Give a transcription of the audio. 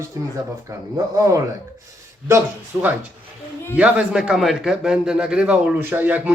Tymi zabawkami. No Olek. Dobrze, słuchajcie. Ja wezmę kamerkę, będę nagrywał Olusia, jak mu